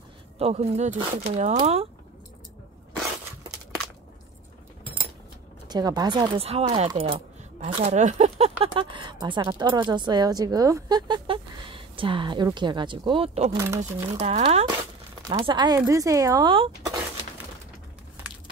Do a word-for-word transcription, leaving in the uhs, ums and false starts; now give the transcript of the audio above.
또 흙 넣어주시고요. 제가 마사를 사와야 돼요. 마사를 마사가 떨어졌어요 지금. 자, 이렇게 해가지고 또 흙 넣어줍니다. 마사 아예 넣으세요.